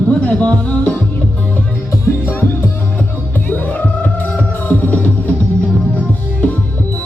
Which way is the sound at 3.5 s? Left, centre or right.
Left.